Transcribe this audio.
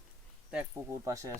তো এক পুকুর পাশে।